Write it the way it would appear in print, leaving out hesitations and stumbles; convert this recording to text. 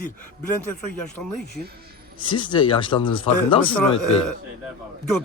Değil. Bülent Ersoy yaşlandığı için. Siz de yaşlandınız, farkında mısınız Mesela, Mehmet Bey? Yok.